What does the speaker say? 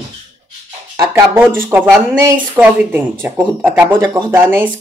Acabou de escovar, nem escova o dente. Acabou de acordar, nem